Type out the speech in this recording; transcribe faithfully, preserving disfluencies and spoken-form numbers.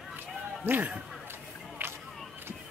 Man.